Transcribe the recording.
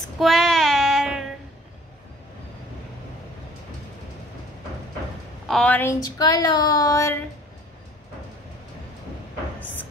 Square, orange color.